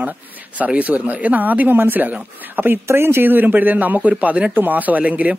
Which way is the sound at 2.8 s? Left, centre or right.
Right.